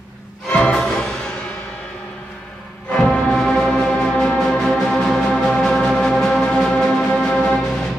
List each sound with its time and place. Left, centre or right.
0.5 s music: centre
2.9 s music: centre